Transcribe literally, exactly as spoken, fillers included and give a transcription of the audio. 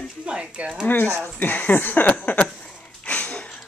Oh my God, child's.